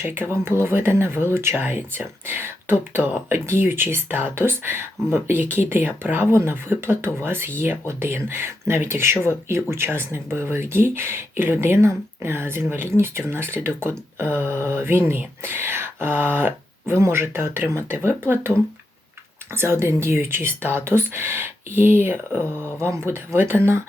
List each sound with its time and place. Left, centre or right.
0.0 s speech: right
19.5 s speech: right